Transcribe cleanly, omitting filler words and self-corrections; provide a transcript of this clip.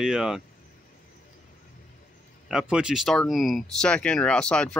Yeah. That puts you starting second or outside front.